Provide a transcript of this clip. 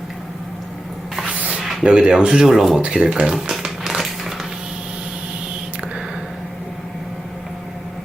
여기다 영수증을 넣으면 어떻게 될까요?